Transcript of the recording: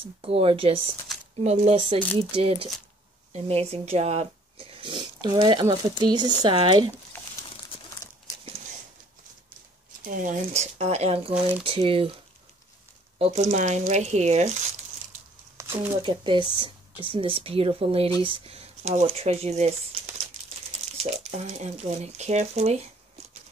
Gorgeous. Melissa, you did an amazing job. All right, I'm going to put these aside. And I am going to open mine right here. And look at this. Isn't this beautiful, ladies? I will treasure this. So I am going to carefully.